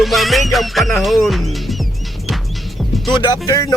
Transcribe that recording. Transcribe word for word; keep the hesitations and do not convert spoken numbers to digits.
Lumamig ang panahon. Good afternoon.